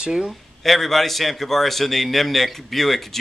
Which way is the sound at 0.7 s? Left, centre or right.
Centre.